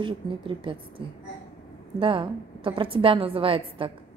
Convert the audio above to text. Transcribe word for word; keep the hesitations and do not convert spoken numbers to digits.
Ни препятствий. Да, это про тебя называется так.